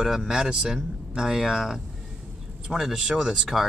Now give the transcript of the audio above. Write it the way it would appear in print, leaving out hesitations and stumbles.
Madison. I just wanted to show this car.